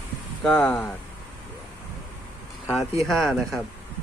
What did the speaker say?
ก็ ขาที่ 5 นะครับ